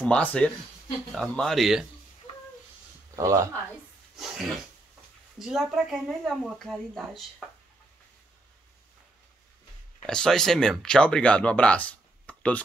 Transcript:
Fumaça aí, né? Ave Maria. Olha lá. De lá pra cá é melhor, amor, a claridade. É só isso aí mesmo. Tchau, obrigado. Um abraço. Todos.